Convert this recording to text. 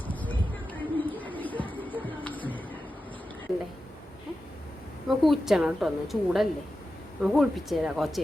നമുക്ക് ഉച്ചണം കേട്ടോ, ഒന്ന് ചൂടല്ലേ, നമുക്ക് കുളിപ്പിച്ചു തരാം കുറച്ച്.